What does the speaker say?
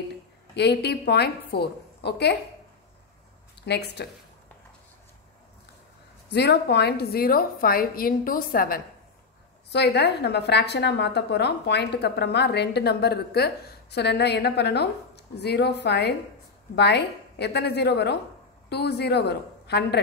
80.4. Okay, next 0.05 into 7. So இதை நம்ம ஃப்ராக்ஷனாக மாற்ற போகிறோம். பாயிண்ட்டுக்கு அப்புறமா ரெண்டு நம்பர் இருக்குது. ஸோ என்ன பண்ணணும்? 05 பை எத்தனை ஜீரோ வரும்? 2 0 வரும், 100.